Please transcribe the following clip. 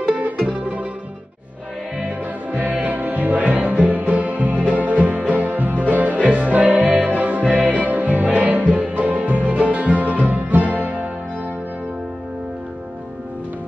This land was made for you and me. This land was made for you and me.